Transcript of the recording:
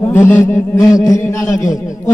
मेले में देरी ना लगे।